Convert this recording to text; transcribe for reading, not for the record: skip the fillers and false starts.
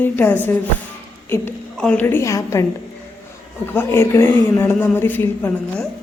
It as if it already happened. ஓகேவா? ஏற்கனவே நீங்கள் நடந்த மாதிரி ஃபீல் பண்ணுங்கள்.